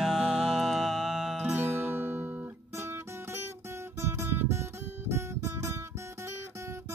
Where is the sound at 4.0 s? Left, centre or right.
Right.